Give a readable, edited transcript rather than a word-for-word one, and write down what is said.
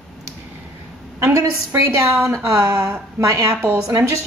I'm going to spray down my apples, and I'm just